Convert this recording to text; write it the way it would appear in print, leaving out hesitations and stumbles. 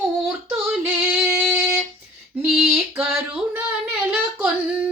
మూర్తులే నీ కరుణ నెలకొన్న.